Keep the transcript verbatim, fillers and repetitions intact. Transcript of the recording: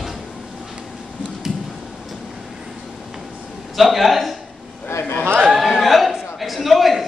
What's up, guys? Hey, man. Oh, hi. Doing good? Make some noise.